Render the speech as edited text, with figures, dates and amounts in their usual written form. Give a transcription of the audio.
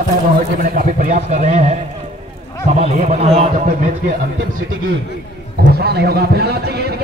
दोनों टीम ने काफी प्रयास कर रहे हैं। सवाल ये बना हुआ जब तक मैच के अंतिम सीटी की घोषणा नहीं होगा। फिलहाल अच्छी गेंद।